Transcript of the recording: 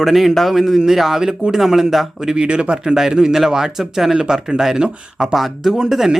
ഉടനെ ഉണ്ടാകുമെന്ന് ഇന്ന് രാവിലെ കൂടി നമ്മളെന്താ ഒരു വീഡിയോയിൽ പറഞ്ഞിട്ടുണ്ടായിരുന്നു, ഇന്നലെ വാട്സപ്പ് ചാനലിൽ പറഞ്ഞിട്ടുണ്ടായിരുന്നു. അപ്പോൾ അതുകൊണ്ട് തന്നെ.